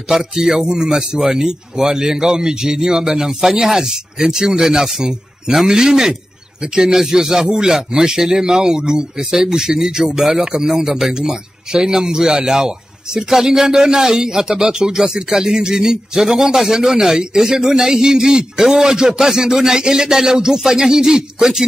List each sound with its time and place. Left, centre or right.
0.1 s a man's voice: centre
10.9 s speech: centre
11.1 s a man's voice: right